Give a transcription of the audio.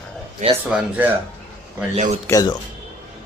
વેચવાનું છે, પણ લેવું જ કહેજો.